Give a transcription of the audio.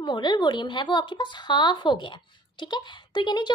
Molar volume है वो आपके पास हाफ हो गया, ठीक है। तो यानी जो